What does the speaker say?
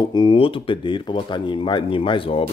Um outro pedreiro para botar em mais obra.